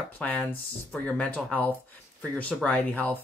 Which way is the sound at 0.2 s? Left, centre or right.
Left.